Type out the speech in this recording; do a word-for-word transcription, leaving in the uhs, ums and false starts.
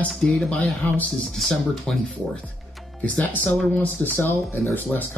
Day to buy a house is December twenty-fourth, because that seller wants to sell and there's less